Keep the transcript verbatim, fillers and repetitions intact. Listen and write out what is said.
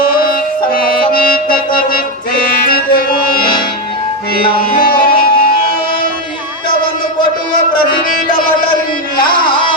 ಸಮಸಪ್ತಕರು ಜಯಿಸಿದೆವು. ನಮ್ಮ ಯುದ್ಧವನ್ನು ಕೊಡುವ ಪ್ರಸಿದ್ಧ ಭಟರಿನ್ಯಾ.